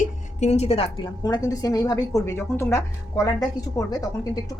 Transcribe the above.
3 ইঞ্চিতে দাগ দিলাম। তোমরা কিন্তু সেম এইভাবেই করবে। যখন তোমরা কলার দেওয়া কিছু করবে তখন কিন্তু একটু।